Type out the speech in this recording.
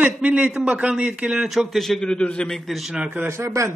Evet, Milli Eğitim Bakanlığı yetkililerine çok teşekkür ediyoruz emekleri için arkadaşlar. Ben